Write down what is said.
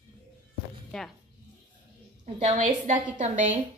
Então, esse daqui também.